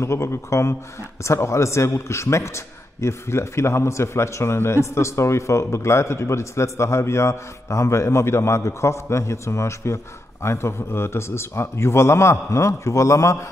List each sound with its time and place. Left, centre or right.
0.0 s a man's voice: left